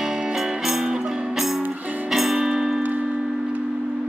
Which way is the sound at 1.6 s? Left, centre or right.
Right.